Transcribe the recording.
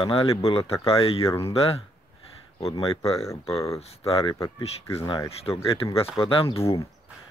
Канале была такая ерунда, вот мои старые подписчики знают, что этим господам двум.